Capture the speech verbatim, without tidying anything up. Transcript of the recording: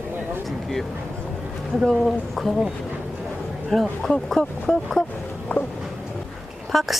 Thank you. 로코 로코코코코코.